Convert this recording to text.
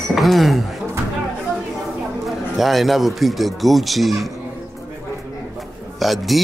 I ain't never peeped a Gucci, Adidas.